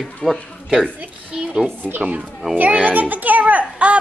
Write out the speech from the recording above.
Look, Terry. It's the cutest. Oh, who come? Oh, Terry, look at the camera. Up.